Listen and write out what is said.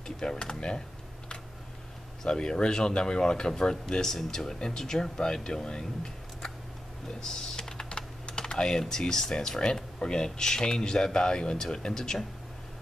Keep everything there. So that'll be original. Then we want to convert this into an integer by doing this. INT stands for int. We're going to change that value into an integer.